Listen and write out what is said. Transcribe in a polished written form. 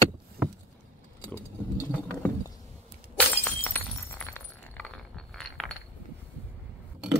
Go.